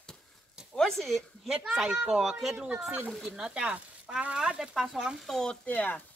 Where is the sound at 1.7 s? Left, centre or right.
Centre.